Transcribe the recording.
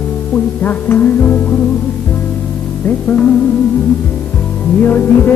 Uitat în lucruri pe pământ, e o zi de